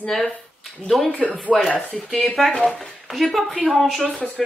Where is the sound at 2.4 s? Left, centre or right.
Centre.